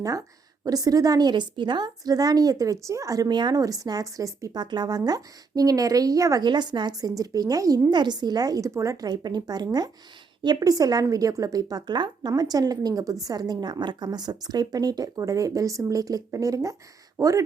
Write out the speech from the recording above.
ஒரு சிறுதானிய ரெசிபி தான். சிறுதானியத்தை வச்சு அருமையான ஒரு ஸ்நாக்ஸ் ரெசிபி பார்க்கலாம் வாங்க. நீங்கள் நிறைய வகையில் ஸ்நாக்ஸ் செஞ்சுருப்பீங்க. இந்த அரிசியில் இது போல் ட்ரை பண்ணி பாருங்கள். எப்படி செய்யலான்னு வீடியோக்குள்ளே போய் பார்க்கலாம். நம்ம சேனலுக்கு நீங்கள் புதுசாக இருந்தீங்கன்னா மறக்காமல் சப்ஸ்கிரைப் பண்ணிவிட்டு கூடவே பெல் சிம்பிளை கிளிக் பண்ணிடுங்க. ஒரு